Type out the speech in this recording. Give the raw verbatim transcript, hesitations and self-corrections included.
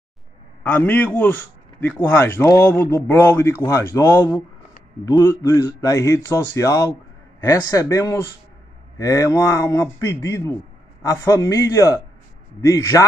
Amigos de Currais Novo, do blog de Currais Novo, do, do, da rede social, recebemos é, uma, um pedido, a família de Jackson.